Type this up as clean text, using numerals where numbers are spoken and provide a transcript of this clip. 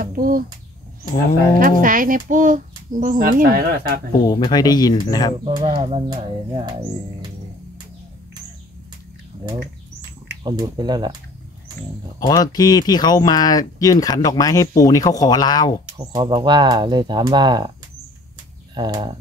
ปู่ โอ้ รับสายในปู่ บ่หูยิน รับสายโทรศัพท์ ปู่ไม่ค่อยได้ยินนะครับ เพราะว่ามันไอ้เนี่ย ไอ้ เดี๋ยวก็หลุดไปแล้วล่ะ อ๋อ ที่เขามายื่นขันดอกไม้ให้ปู่นี่เขาขอลาว เขาขอบอกว่า เลยถามว่า